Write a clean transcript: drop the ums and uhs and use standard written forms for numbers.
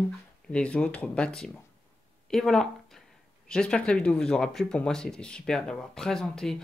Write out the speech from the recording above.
Les autres bâtiments. Et voilà. J'espère que la vidéo vous aura plu. Pour moi, c'était super d'avoir présenté.